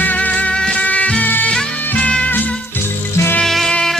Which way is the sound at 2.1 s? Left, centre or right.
Centre.